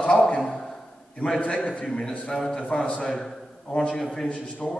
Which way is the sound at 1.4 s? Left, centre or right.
Left.